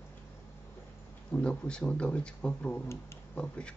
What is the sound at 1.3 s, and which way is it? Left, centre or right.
Speech, centre.